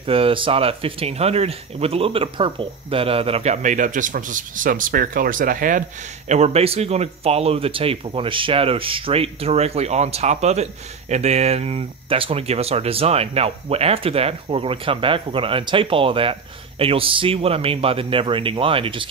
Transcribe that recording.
The SATA 1500 with a little bit of purple that I've got made up just from some spare colors that I had, and we're basically going to follow the tape. We're going to shadow straight directly on top of it, and then that's going to give us our design. Now, after that, we're going to come back, we're going to untape all of that, and you'll see what I mean by the never-ending line. It just